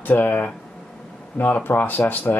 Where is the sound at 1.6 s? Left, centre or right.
Left.